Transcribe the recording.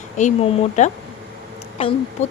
এই মোমোটা।